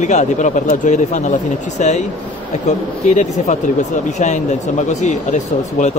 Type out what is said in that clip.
Complicati, però per la gioia dei fan alla fine ci sei. Ecco, che idea ti sei fatto di questa vicenda? Insomma, così adesso si vuole